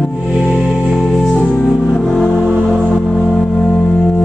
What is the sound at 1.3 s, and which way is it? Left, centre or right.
Music, centre.